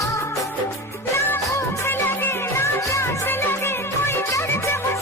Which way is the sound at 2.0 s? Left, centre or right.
Left.